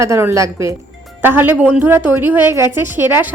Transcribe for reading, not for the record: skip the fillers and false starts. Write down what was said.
অসাধারণ লাগবে। তাহলে বন্ধুরা, তৈরি হয়ে গেছে সেরা।